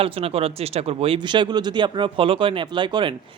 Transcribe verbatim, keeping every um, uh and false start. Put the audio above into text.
আলোচনা করার চেষ্টা করব। এই বিষয়গুলো যদি আপনারা ফলো করেন, অ্যাপ্লাই করেন।